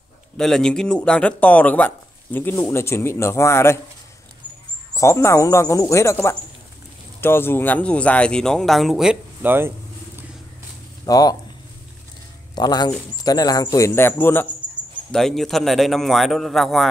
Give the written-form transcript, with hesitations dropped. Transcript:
Đây là những cái nụ đang rất to rồi các bạn. Những cái nụ này chuẩn bị nở hoa ở đây. Khóm nào cũng đang có nụ hết đó các bạn. Cho dù ngắn dù dài thì nó cũng đang nụ hết. Đấy. Đó. Toàn là hàng, cái này là hàng tuyển đẹp luôn đó. Đấy, như thân này đây năm ngoái nó ra hoa.